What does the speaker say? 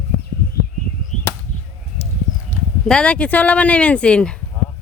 দাদা কি চলা বানাইবেন?